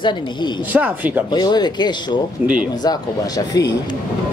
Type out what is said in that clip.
Mizani ni hii. Safi kabisa. Kwa hiyo wewe kesho Ndiyo. mwenzako Bwana Shafii.